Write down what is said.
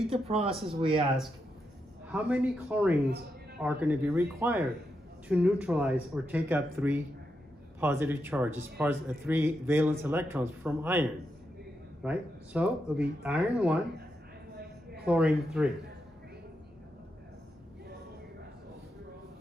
The process, we ask, how many chlorines are going to be required to neutralize or take up three positive charges, three valence electrons from iron, right? So it'll be iron 1, chlorine 3.